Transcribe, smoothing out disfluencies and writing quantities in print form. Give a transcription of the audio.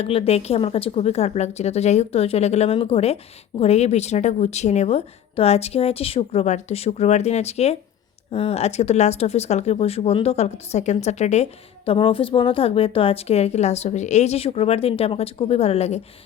এগুলো দেখে আমার কাছে খুবই খারাপ লাগছিলো। তো যাই হোক, তো চলে গেলাম আমি ঘরে। ঘরে গিয়ে বিছানাটা গুছিয়ে নেব। তো আজকে হয়েছে শুক্রবার। তো শুক্রবার দিন আজকে তো লাস্ট অফিস, কালকে পরশু বন্ধ, কালকে তো সেকেন্ড স্যাটারডে, তো আমার অফিস বন্ধ থাকবে। তো আজকে আর কি লাস্ট অফিস। এই যে শুক্রবার দিনটা আমার কাছে খুবই ভালো লাগে।